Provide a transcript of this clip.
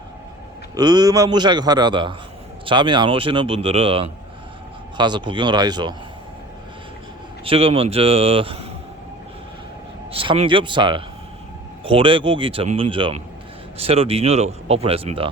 어마무시하게 화려하다. 잠이 안 오시는 분들은 가서 구경을 하이소. 지금은 저 삼겹살 고래고기 전문점 새로 리뉴얼 오픈했습니다.